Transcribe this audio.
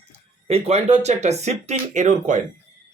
এই কয়েনটা হচ্ছে একটা shifting error coin.